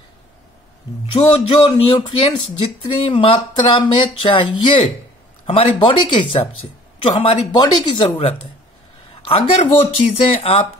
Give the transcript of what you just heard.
जो जो न्यूट्रिएंट्स जितनी मात्रा में चाहिए हमारी बॉडी के हिसाब से, जो हमारी बॉडी की जरूरत है, अगर वो चीजें आप।